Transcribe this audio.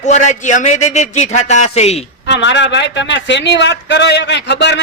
કુંવરાજી અમે દે જી થતા હશે ઈ. આ મારા ભાઈ, તમે શેની વાત કરો એ કઈ ખબર.